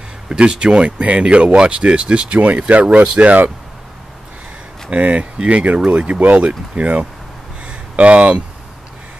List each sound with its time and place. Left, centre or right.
0.3 s speech: right
4.9 s speech: right
6.1 s speech: right
7.6 s a sound: right